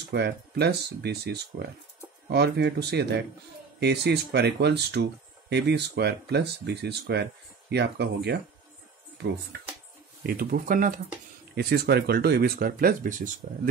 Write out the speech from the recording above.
Square plus BC square, और we have to say that AC square equals to AB square plus BC square. ये आपका हो गया proofed. ये तो प्रूफ करना था, AC square equal to AB square plus BC square.